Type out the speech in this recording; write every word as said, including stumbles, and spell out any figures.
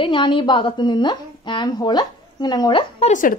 ഞാൻ ഈ ഭാഗത്ത് നിന്ന് ആം ഹോള് ഇങ്ങനെ അങ്ങോട്ട് വരച്ചെടുത്തു.